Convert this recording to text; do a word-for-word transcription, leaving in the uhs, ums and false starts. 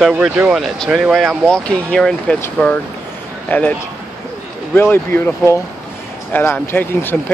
So we're doing it. So anyway, I'm walking here in Pittsburgh, and it's really beautiful, and I'm taking some pictures.